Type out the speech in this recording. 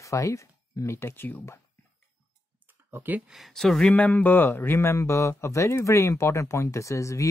5 meter cube. Okay, so remember a very, very important point. This is, we